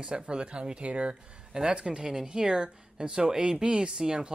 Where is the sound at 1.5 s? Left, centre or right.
Centre.